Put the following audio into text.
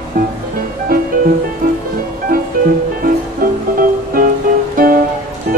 (no speech)